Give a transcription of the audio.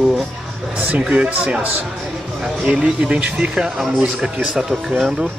5800. Ele identifica a música que está tocando.